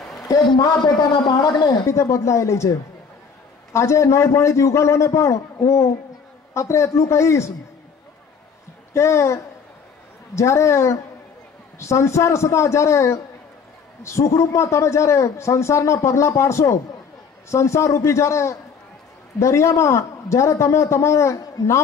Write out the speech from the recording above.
એક મા પોતાના બાળકને રીતે બદલાયેલી છે. આજે નવપરિણીત યુગલોને પણ હું અત્રે એટલું કહીશ કે જ્યારે સંસાર સદા જ્યારે સુખરૂપમાં તમે જ્યારે સંસારના પગલાં પાડશો, સંસાર રૂપી જ્યારે દરિયામાં જ્યારે તમે તમારે ના.